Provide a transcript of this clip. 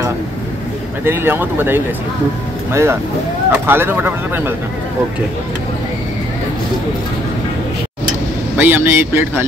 मैं तेरी ले आऊँगा, तू बताइए कैसी है। मज़ेदार। अब खा ले तो फटाफट से फिर मिलते हैं। ओके। भाई हमने एक प्लेट खा ली।